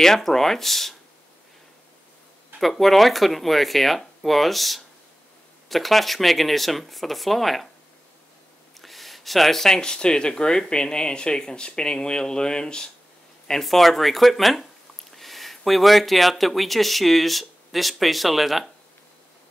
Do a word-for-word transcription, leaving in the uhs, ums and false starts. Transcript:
Uprights, but what I couldn't work out was the clutch mechanism for the flyer. So thanks to the group in Antique and Spinning Wheel Looms and Fibre Equipment, we worked out that we just use this piece of leather.